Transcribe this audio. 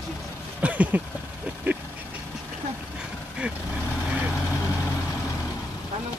Anong